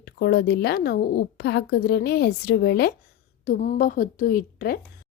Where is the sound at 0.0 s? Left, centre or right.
Left.